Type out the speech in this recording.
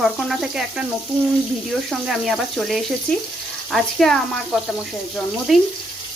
ঘরকন্না থেকে একটা নতুন ভিডিওর সঙ্গে আমি আবার চলে এসেছি। আজকে আমার কর্তামশাইয়ের জন্মদিন।